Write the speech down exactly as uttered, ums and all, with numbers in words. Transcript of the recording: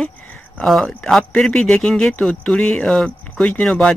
आप फिर भी देखेंगे तो थोड़ी कुछ दिनों बाद।